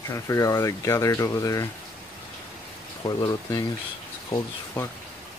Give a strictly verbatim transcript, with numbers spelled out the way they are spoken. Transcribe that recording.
Trying to figure out why they gathered over there. Poor little things. It's cold as fuck.